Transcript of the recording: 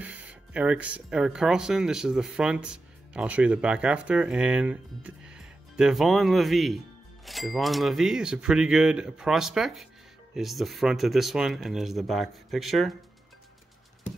Erik Karlsson. This is the front. I'll show you the back after. And Devon Levi. Devon Levy is a pretty good prospect. Is the front of this one, and there's the back picture.